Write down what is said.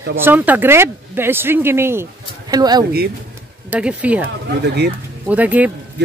طبعا. شنطه جراب ب 20 جنيه، حلو قوي. جيب. ده جيب فيها. وده جيب. وده جيب.